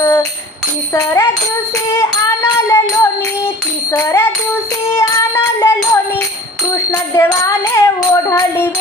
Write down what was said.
तिसऱ्या दिवशी आणले लोणी, तिसऱ्या दिवशी आणले लोणी, कृष्ण देवाने ओढली.